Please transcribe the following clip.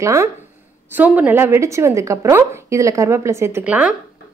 சோம்பு நல்லா வெடித்து வந்ததுக்கப்புறம் இதில் கருவேப்பிலை சேர்த்துக்கலாம்.